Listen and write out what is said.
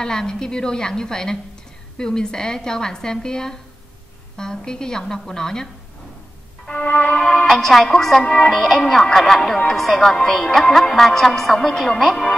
Làm những cái video dạng như vậy này. Ví dụ mình sẽ cho bạn xem cái giọng đọc của nó nhé. Anh trai quốc dân bế em nhỏ cả đoạn đường từ Sài Gòn về Đắk Lắk 360 km.